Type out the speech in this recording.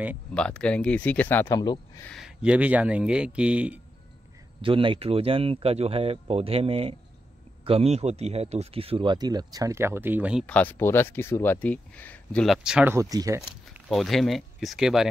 में बात करेंगे। इसी के साथ हम लोग ये भी जानेंगे कि जो नाइट्रोजन का जो है पौधे में कमी होती है तो उसकी शुरुआती लक्षण क्या होती है, वहीं फास्फोरस की शुरुआती जो लक्षण होती है पौधे में, इसके बारे।